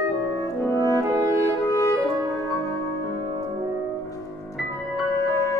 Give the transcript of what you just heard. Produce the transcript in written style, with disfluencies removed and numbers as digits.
(no speech)